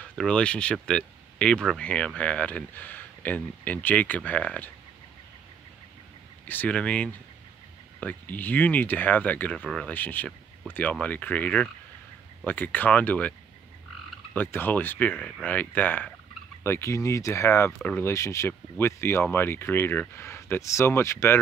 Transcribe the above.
The relationship that Abraham had and Jacob had. You see what I mean? Like, you need to have that good of a relationship with the Almighty Creator, like a conduit, like the Holy Spirit, right? That. Like, you need to have a relationship with the Almighty Creator that's so much better.